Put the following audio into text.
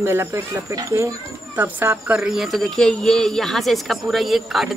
में लपेट लपेट के तब साफ कर रही है। तो देखिए ये यहाँ से इसका पूरा ये काट।